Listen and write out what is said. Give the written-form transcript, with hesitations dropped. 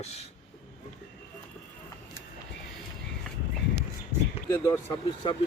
10 26 26।